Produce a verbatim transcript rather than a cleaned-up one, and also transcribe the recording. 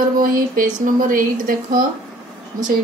ବହି page number eight ଦେଖ। ମୁଁ ସେଇ।